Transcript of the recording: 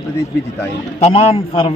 प्रदेश भी जिताएंगे। तमाम।